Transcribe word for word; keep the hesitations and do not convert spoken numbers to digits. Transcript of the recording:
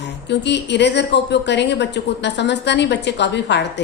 है, क्योंकि इरेजर का उपयोग करेंगे बच्चों को उतना समझता नहीं, बच्चे कॉपी फाड़ते।